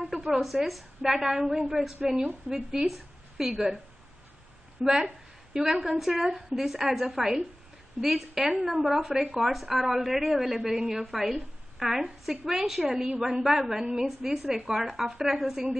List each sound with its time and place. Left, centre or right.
0.0 s a woman's voice: centre
2.1 s a woman's voice: centre
2.9 s a woman's voice: centre
12.8 s a woman's voice: centre
13.5 s a woman's voice: centre